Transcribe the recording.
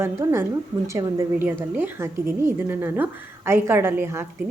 ಬಂದು ನಾನು ಮುಂಚೆ ಒಂದು ವಿಡಿಯೋದಲ್ಲಿ ಹಾಕಿದ್ದೀನಿ. ಇದನ್ನು ನಾನು ಐ ಕಾರ್ಡಲ್ಲಿ ಹಾಕ್ತೀನಿ.